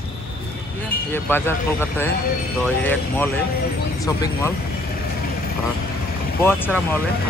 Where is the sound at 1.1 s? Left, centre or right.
Centre.